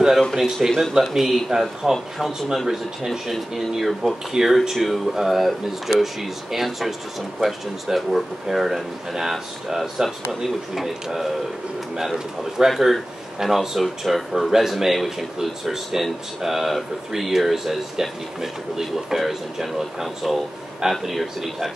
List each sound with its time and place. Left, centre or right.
0.3 s a man's voice: centre